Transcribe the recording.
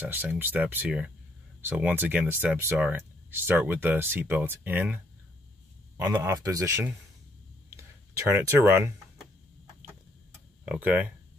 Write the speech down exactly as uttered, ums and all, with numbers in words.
Same steps here. So once again, the steps are: start with the seatbelt in, on the off position, turn it to run, okay.